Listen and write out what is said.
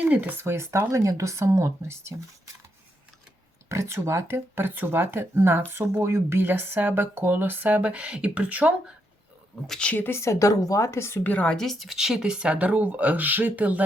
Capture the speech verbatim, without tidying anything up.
Змінити своє ставлення до самотності. Працювати, працювати над собою, біля себе, коло себе. І причому вчитися дарувати собі радість, вчитися дару... жити.